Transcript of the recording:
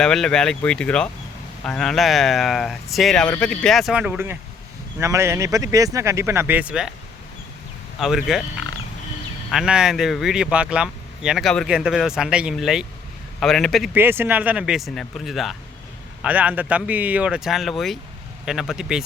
லெவலில் வேலைக்கு போயிட்டுருக்குறோம். அதனால் சரி, அவரை பற்றி பேச வேண்டாம் விடுங்க. நம்மளை என்னை பற்றி பேசினா கண்டிப்பாக நான் பேசுவேன் அவருக்கு. அண்ணா இந்த வீடியோ பார்க்கலாம். எனக்கு அவருக்கு எந்த வித சண்டையும் இல்லை. அவர் என்னை பற்றி பேசுனால தான் நான் பேசினேன், புரிஞ்சுதா? அதான் அந்த தம்பியோட சேனலில் போய் என்னை பற்றி பேசி.